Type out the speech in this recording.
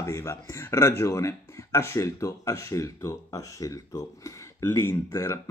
Aveva ragione, ha scelto l'Inter.